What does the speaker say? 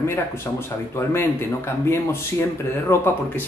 Remeras que usamos habitualmente, no cambiemos siempre de ropa porque